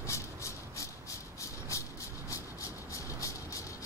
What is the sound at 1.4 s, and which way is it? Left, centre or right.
Vehicle, left.